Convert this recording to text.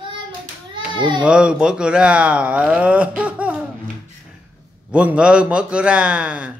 Quân ơi mở cửa ra. Quân ơi mở cửa ra.